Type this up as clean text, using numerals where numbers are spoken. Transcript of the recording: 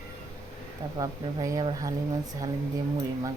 তারপর আপনার ভাই আবার হালিম আনছে, হালিম দিয়ে মুড়ি মাখ।